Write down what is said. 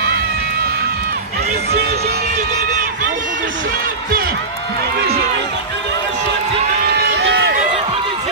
Et c'est Joris de Berg.